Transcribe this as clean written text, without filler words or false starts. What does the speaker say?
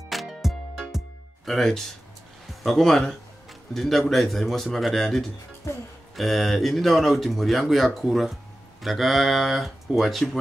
Right, vakomana, ndini ndakudaidzai mose makadai, handiti? Ini ndaona kuti mhuri yangu yakura, ndakapuhwa chipo.